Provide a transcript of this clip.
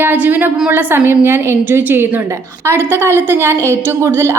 രാജീവിനൊപ്പമുള്ള സമയം ഞാൻ എൻജോയ് ചെയ്യുന്നുണ്ട്. അടുത്ത കാലത്ത് ഞാൻ ഏറ്റവും കൂടുതൽ